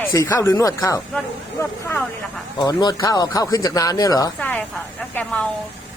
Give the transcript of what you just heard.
สีข้าวหรือนวดข้าว นวดข้าวนี่แหละค่ะ อ๋อนวดข้าวเอาข้าวขึ้นจากนาเนี่ยเหรอ ใช่ค่ะ แล้วแกเมา